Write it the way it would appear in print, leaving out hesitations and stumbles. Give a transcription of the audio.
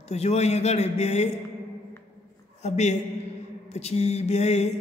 તો જો અહીંયા આગળ બે, આ બે, પછી બે.